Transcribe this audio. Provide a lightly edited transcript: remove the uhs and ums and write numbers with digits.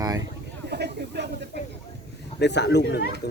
ได้สระลูกหนึ่งตรง